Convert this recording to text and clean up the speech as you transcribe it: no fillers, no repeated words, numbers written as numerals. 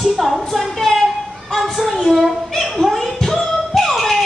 亲王全家，按怎样？你毋予伊讨宝呢？